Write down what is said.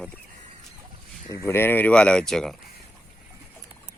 ഇവിടെയാണ് ഒരു വല വെച്ചേക്കണം.